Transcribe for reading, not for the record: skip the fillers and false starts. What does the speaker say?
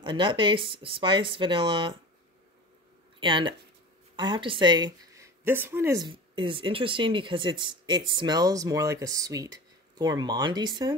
A nut-based spice vanilla. And I have to say, this one is interesting because it smells more like a sweet gourmandie scent.